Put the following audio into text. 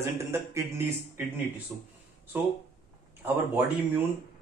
In the kidney tissue. So our body immune